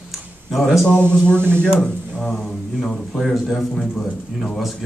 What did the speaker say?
No, that's all of us working together. The players definitely, but, us.